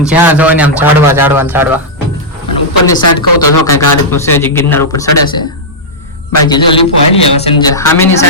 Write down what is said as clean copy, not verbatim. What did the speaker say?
જ્યાં જોઈને આમ ઝાડવા ઝાડવા ને ઝાડવા. અને ઉપરની સાઈડ કહું તો જો કંઈક આ રીતનું છે, હજી ગિરનાર ઉપર ચડે છે. બાકી જો લીફો હાલી આવે છે અને જે સામેની સાઈડ.